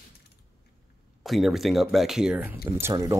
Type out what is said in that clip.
Clean everything up back here. Let me turn it on.